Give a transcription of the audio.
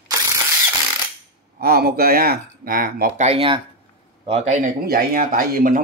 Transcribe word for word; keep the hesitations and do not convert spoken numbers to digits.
À, ok ha, nè một cây nha. Rồi cây này cũng vậy nha, tại vì mình không.